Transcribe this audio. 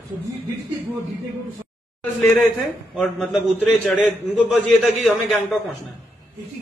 ले रहे थे और मतलब उतरे चढ़े, उनको बस ये था कि हमें गैंगटॉक पहुंचना है।